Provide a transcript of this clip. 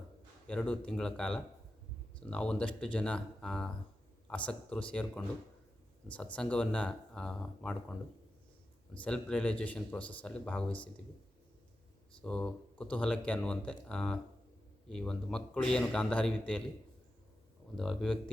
2 ತಿಂಗಳ ಕಾಲ ಸೊ ನಾವು ಒಂದಷ್ಟು ಜನ ಆಸಕ್ತರು ಸೇರಿಕೊಂಡು ಒಂದು ಸತ್ಸಂಗವನ್ನು ಮಾಡಿಕೊಂಡು ಒಂದು ಸೆಲ್ಫ್ ರಿಯಲೈಸೇಷನ್ ಪ್ರೋಸೆಸ್ಸಲ್ಲಿ ಭಾಗವಹಿಸಿದ್ದೀವಿ. ಸೊ ಕುತೂಹಲಕ್ಕೆ ಅನ್ನುವಂತೆ ಈ ಒಂದು ಮಕ್ಕಳು ಏನು ಗಾಂಧಾರಿ ವಿದ್ಯೆಯಲ್ಲಿ ಒಂದು ಅಭಿವ್ಯಕ್ತಿ.